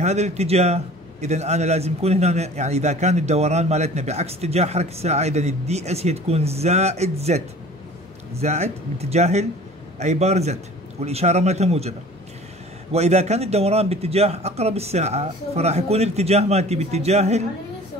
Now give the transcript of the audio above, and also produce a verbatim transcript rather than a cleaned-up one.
بهذا الاتجاه، إذا أنا لازم يكون هنا، يعني إذا كان الدوران مالتنا بعكس اتجاه حركة الساعة، إذا ال ds هي تكون زائد Z، زائد باتجاه ال A bar Z، والإشارة مالتها موجبه. وإذا كان الدوران باتجاه عقرب الساعة، فراح يكون الاتجاه مالتي باتجاه.